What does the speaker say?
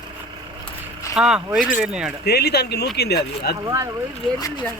Wire తేలినాడు. తేలి దానికి నూకింది అది. వెళ్ళింది.